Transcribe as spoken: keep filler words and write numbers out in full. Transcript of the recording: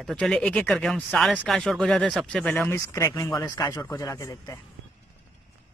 तो चलिए एक एक करके हम सारे स्काई शॉट को जलाते हैं। सबसे पहले हम इस क्रैकलिंग वाले स्काई शॉट को जला के देखते हैं।